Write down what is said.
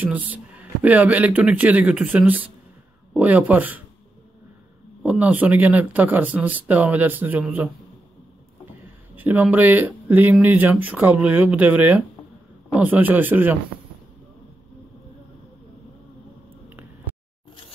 Veya bir elektronikçiye de götürseniz o yapar. Ondan sonra gene takarsınız, devam edersiniz yolunuza. Şimdi ben burayı lehimleyeceğim, şu kabloyu bu devreye. Ondan sonra çalıştıracağım.